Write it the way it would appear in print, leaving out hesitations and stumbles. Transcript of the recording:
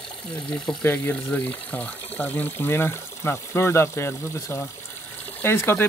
Vai ver que eu pego eles ali, ó. Tá vindo comer na flor da pele, viu, pessoal? É isso que eu tenho.